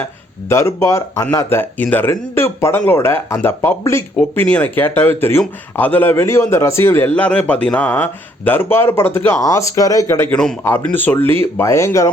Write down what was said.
தர்பார், அண்ணாத்த இந்த ரெண்டு படங்களோட அந்த பப்ளிக் ஒப்பீனியனை கேட்டாவே தெரியும். அதில் வெளியே வந்த ரசிகர்கள் எல்லாருமே பார்த்தீங்கன்னா தர்பார் படத்துக்கு ஆஸ்காரே கிடைக்கணும் அப்படின்னு சொல்லி பயங்கரமாக.